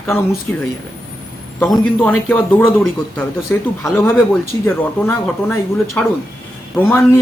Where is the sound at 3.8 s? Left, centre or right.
Centre.